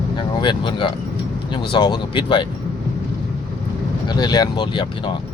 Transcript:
ยามกลางเว็นเพิ่นก็ ยามมื้อเช้าเพิ่นก็ปิดไว้ ก็เลยแล่นบ่เรียบพี่น้อง